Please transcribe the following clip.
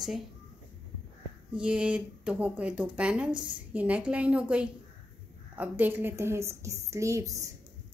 से ये तो हो गए दो पैनल्स, ये नेक लाइन हो गई। अब देख लेते हैं इसकी स्लीव्स।